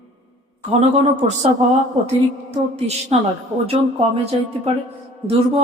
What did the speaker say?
ঘন ঘন প্রস্রাব হওয়া, অতিরিক্ত তৃষ্ণা লাগা, ওজন কমে যাইতে পারে, দুর্বল।